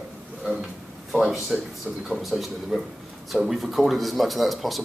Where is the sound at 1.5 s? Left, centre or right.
Centre.